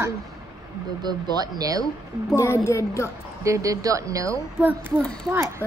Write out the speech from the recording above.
B b bot no. The dot. The dot no. B b bot.